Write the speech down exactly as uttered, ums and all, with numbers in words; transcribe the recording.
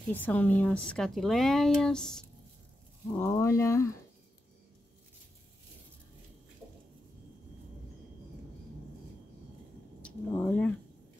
Aqui são minhas catileias. Olha. Olha.